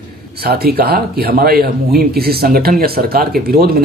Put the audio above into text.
साथ ही कहा कि हमारा यह मुहिम किसी संगठन या सरकार के विरोध में।